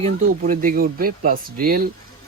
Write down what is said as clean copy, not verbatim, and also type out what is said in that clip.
কিন্তু উপরের দিকে উঠবে, প্লাস রিয়েল।